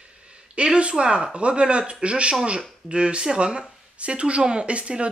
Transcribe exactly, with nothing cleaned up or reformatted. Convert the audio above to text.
Et le soir, rebelote, je change de sérum. C'est toujours mon Estée.